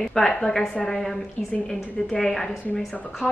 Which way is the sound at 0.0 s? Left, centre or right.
Centre.